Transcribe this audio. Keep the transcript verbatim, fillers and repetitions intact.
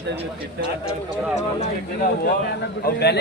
ಬೆಲೆ.